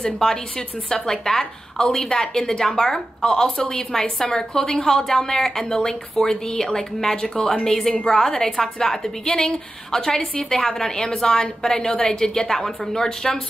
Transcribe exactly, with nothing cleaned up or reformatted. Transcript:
And bodysuits and stuff like that. I'll leave that in the down bar. I'll also leave my summer clothing haul down there and the link for the like magical amazing bra that I talked about at the beginning. I'll try to see if they have it on Amazon, but I know that I did get that one from Nordstrom.